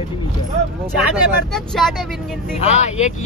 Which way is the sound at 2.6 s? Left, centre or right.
Left.